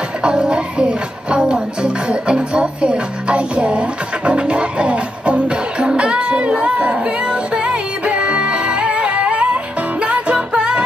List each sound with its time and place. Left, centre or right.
0.2 s music: right